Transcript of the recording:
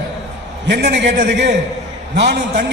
என்னன்னு கேட்டதுக்கு நானும் தண்ணி.